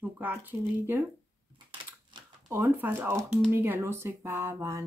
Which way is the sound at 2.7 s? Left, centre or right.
Right.